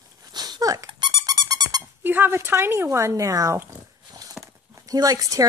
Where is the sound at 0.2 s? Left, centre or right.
Right.